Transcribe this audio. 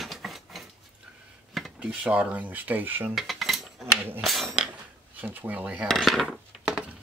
Desoldering station. Since we only have